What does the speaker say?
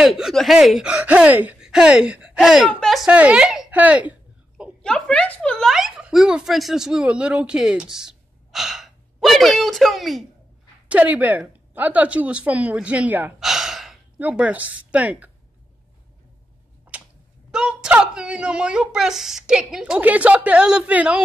Hey, hey, hey, hey, That's your best friend? Hey. Your friends for life? We were friends since we were little kids. Why didn't you tell me? Teddy bear, I thought you was from Virginia. Your breath stink. Don't talk to me no more. Your breath stinking too. Okay, talk to elephant. I